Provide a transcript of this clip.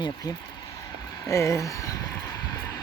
Yapayım.